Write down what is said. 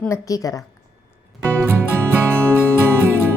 नक्की करा.